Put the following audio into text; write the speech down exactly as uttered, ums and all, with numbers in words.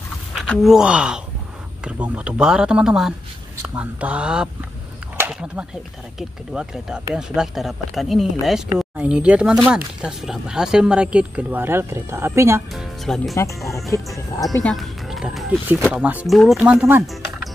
Wow, gerbong batu bara teman-teman. Mantap. Oke teman-teman, ayo kita rakit kedua kereta api yang sudah kita dapatkan ini. Let's go. Nah, ini dia teman-teman, kita sudah berhasil merakit kedua rel kereta apinya. Selanjutnya kita rakit kereta apinya. Kita rakit si Thomas dulu teman-teman.